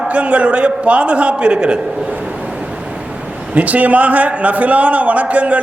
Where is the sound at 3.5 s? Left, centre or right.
Right.